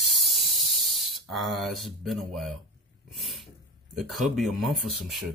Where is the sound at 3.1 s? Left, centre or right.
Centre.